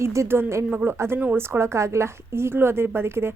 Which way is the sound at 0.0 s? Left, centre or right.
Right.